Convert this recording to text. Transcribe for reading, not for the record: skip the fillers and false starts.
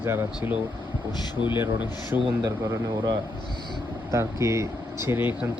যারা ছিল ওর শরীরের অনেক সুগন্ধের কারণে ওরা তাকে ছেড়ে এখান।